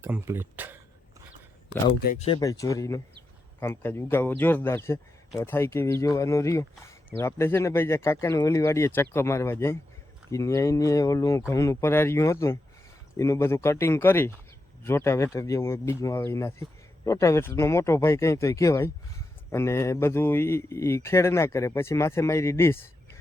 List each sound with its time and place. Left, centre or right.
0.0 s speech: centre
2.0 s speech: left